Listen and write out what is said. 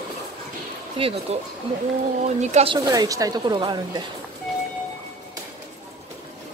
っていうのと、もう2箇所ぐらい行きたいところがあるんで。